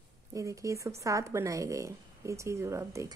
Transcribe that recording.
ये देखिए, ये सब साथ बनाए गए हैं, ये चीज़ और आप देख।